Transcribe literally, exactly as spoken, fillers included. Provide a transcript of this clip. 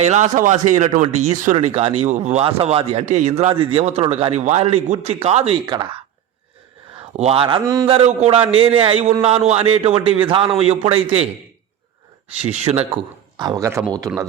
కైలాసవాసి అయినటువంటి ఈశ్వరుని కానీ, వాసవాది అంటే ఇంద్రాది దేవతలను కానీ వారిని గూర్చి కాదు ఇక్కడ. వారందరూ కూడా నేనే అయి ఉన్నాను అనేటువంటి విధానం ఎప్పుడైతే శిష్యునకు అవగతమవుతున్నదో.